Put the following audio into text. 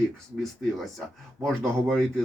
Змістилася. Можна говорити.